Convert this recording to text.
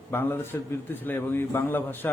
বাংলাদেশের বিরুদ্ধে ছিলেন এবং এই বাংলা ভাষা।